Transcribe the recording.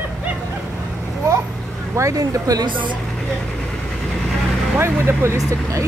What? Why didn't the police? Why would the police take?